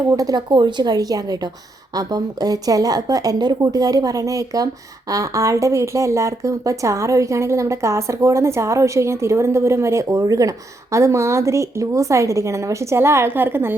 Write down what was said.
കൂട്ടത്തിലൊക്കെ ഒഴിച്ച് കഴിക്കാം കേട്ടോ. അപ്പം ഇപ്പോൾ എന്റെ ഒരു കൂട്ടുകാരി പറയണ കേൾക്കാം, ആളുടെ വീട്ടിലെ എല്ലാവർക്കും ഇപ്പോൾ ചാറൊഴിക്കുകയാണെങ്കിൽ നമ്മുടെ കാസർഗോഡ് നിന്ന് ചാറൊഴിച്ച് കഴിഞ്ഞാൽ തിരുവനന്തപുരം വരെ ഒഴുകണം, അതുമാതിരി ലൂസായിട്ടിരിക്കണം. പക്ഷേ ചില ആൾക്കാർക്ക് നല്ല